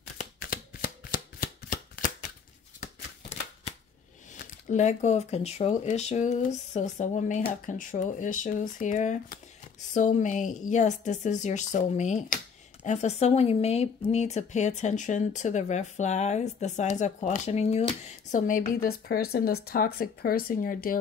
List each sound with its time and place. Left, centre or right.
0.2 s shuffling cards: left
4.4 s speech: left